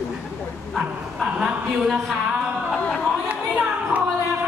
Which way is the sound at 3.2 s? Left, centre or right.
Right.